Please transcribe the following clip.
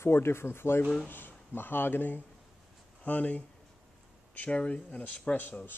Four different flavors: mahogany, honey, cherry, and espresso.